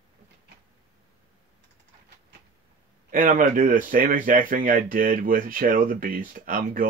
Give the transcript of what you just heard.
And I'm going to do the same exact thing I did with Shadow of the Beast. I'm